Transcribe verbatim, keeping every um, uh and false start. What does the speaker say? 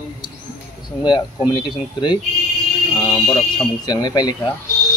Chwng bai communication kwrwi, borok samung chenglai pailekha.